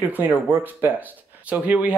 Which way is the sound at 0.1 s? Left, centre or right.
Right.